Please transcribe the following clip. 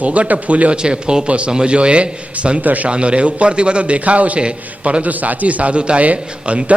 ફોગટ ફૂલ્યો છે ફોપ સમજો એ સંત શાનો રે. ઉપરથી બધો દેખાવ છે, પરંતુ સાચી સાધુતા એ અંતર.